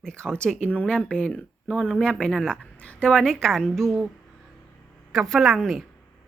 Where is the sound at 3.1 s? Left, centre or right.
Centre.